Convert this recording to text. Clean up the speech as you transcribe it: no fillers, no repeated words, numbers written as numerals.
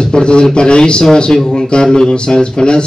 Puertas del Paraíso, a su hijo Juan Carlos González Palacios.